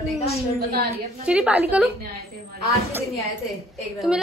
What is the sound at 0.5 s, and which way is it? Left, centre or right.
Speech, right.